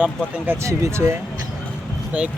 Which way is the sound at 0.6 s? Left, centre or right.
Right.